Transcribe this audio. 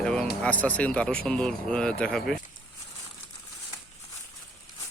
এবং আস্তে আস্তে কিন্তু আরও সুন্দর দেখাবে।